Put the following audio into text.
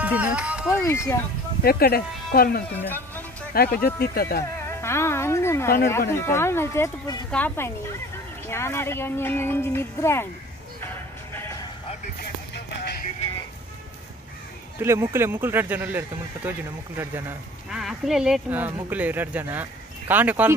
ದಿನ ವಿಷಯ ಎಕ್ಕಡೆ ಕಾಲ್ ಮಾಡ್ತೀನಿ ಯಾಕೆ ಜೊತ್ತಿತ್ತ? ಹಾ ಅಂದು ಕಾಲ್ ಮಲ್ ಚೇತು ಪುರ್ದು ಕಾಪಾಣಿ ಯಾನಡಿಗೆ ಒಂಜಿ ನಿದ್ರೆ. ತುಲೆ ಮುಕ್ಕಲೆ ಮುಕ್ಕುಲ್ ರಡ್ ಜನ ಇರ್ತದೆ ಮುಲ್ಪ ತೋಜಿನ ಮುಕ್ಕುಲ್ ರಡ್ ಜನ. ಅಕ್ಲೆ ಲೇಟ್. ಮುಕ್ಕುಲೆ ರಡ್ ಜನ ಕಾಂಡೆ ಕಾಲ್.